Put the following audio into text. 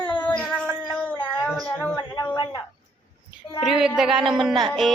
प्रियू, एकदा गाणं म्हण ना.